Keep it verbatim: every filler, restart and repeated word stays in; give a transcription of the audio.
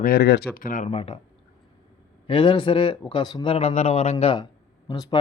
Mayor గారు చెప్తున్నారన్నమాట. ఏదైనా సరే ఒక సుందర నందనవనంగా మున్సిపాలిటీ.